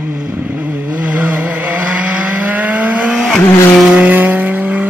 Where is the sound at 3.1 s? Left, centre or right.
Centre.